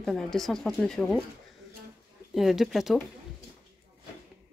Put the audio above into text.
Pas mal, 239 €. Deux plateaux.